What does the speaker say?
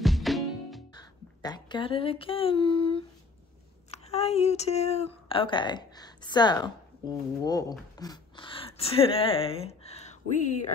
Back at it again. Hi, YouTube. Okay, so, whoa. Today, we are